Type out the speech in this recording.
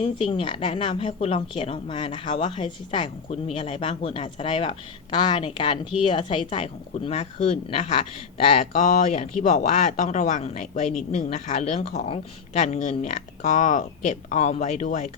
จริงๆเนี่ยแนะนำให้คุณลองเขียนออกมานะคะ ว่าค่าใช้จ่ายของคุณมีอะไรบ้างคุณอาจจะได้แบบกล้าในการที่จะใช้จ่ายของคุณมากขึ้นนะคะ แต่ก็อย่างที่บอกว่าต้องระวังไว้นิดนึงนะคะ เรื่องของการเงินเนี่ยก็เก็บออมไว้ด้วย